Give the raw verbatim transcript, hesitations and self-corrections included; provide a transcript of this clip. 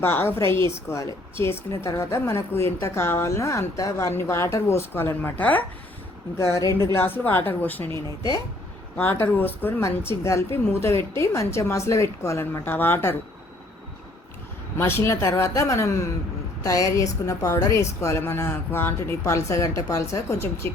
బాగా ఫ్రై చేసుకోవాలి. చేసుకున్న తర్వాత మనకు ఎంత కావాలనో అంత అన్ని వాటర్ పోసుకోవాలన్నమాట. ఇంకా రెండు గ్లాసులు వాటర్ పోసిన నేనైతే. వాటర్ పోసుకొని మంచిగా కలిపి మూత పెట్టి మంచిగా మసల పెట్టుకోవాలన్నమాట. ఆ వాటరు మసిలిన తర్వాత మనం తయారు చేసుకున్న పౌడర్ వేసుకోవాలి. మన క్వాంటిటీ పలసగా అంటే పలస, కొంచెం చిక్.